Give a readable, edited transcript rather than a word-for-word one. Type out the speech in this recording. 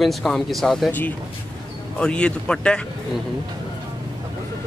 काम के साथ है जी। और ये दुपट्टा है।